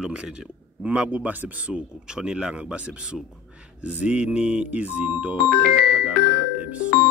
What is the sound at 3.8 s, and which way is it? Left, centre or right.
Music, centre.